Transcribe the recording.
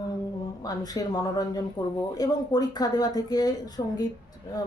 মানুষের মনোরঞ্জন করব এবং পরীক্ষা দেওয়া থেকে সঙ্গীত।